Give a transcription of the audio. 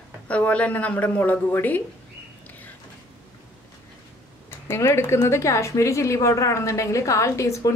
അതുപോലെ തന്നെ നമ്മുടെ മുളക് പൊടി. നിങ്ങൾ എടുക്കുന്നത് കാശ്മീരി ചില്ലി പൗഡർ ആണെന്നുണ്ടെങ്കിൽ 1/4 ടീസ്പൂൺ.